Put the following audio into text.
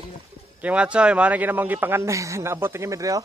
Kay mga choy, mao na ginamong gipanganday naabot kami diri oh.